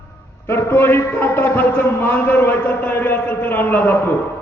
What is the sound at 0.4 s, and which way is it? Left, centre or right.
A man's voice, left.